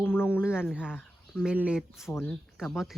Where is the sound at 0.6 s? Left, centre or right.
Centre.